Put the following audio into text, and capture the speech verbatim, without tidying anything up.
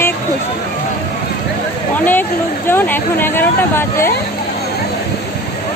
অনেক খুশি, অনেক লোকজন। এখন এগারোটা বাজে।